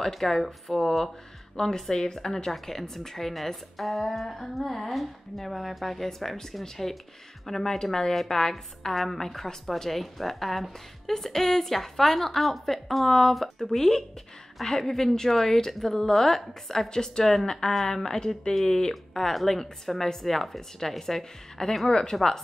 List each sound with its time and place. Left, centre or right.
0.0 s a woman's voice: centre
1.6 s a woman's voice: centre
3.7 s a sound: centre
4.9 s a woman's voice: centre
8.9 s a woman's voice: centre; by 22.1 s left